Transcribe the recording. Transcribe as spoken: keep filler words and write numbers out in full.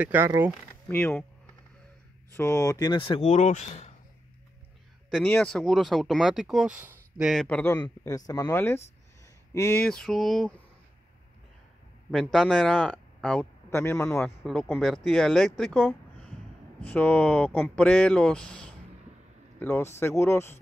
Este carro mío, so, tiene seguros, tenía seguros automáticos, de, perdón, este, manuales, y su ventana era también manual. Lo convertí a eléctrico. So, compré los, los seguros.